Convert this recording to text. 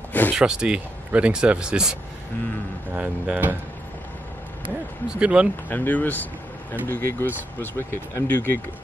And trusty Reading Services. And yeah, it was a good one. Emdou gig was wicked. Emdou gig.